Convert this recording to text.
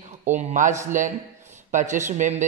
or muslin, but just remember